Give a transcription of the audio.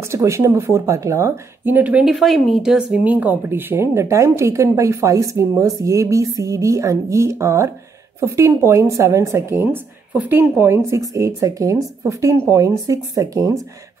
Next question number 4 பார்க்கலாம். In a 25 meter swimming competition, the time taken by 5 swimmers A, B, C, D and E are 15.7 seconds, 15.68 seconds, 15.6 seconds,